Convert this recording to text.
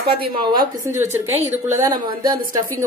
சப்பாத்தி மாவா பிசைஞ்சு வச்சிருக்கேன். இதுக்குள்ளதான் நம்ம வந்து அந்த ஸ்டஃபிங்.